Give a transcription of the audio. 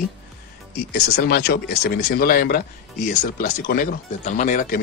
Y ese es el macho, este viene siendo la hembra y es el plástico negro, de tal manera que